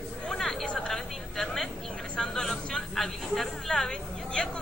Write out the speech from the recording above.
Una es a través de internet ingresando a la opción habilitar clave y a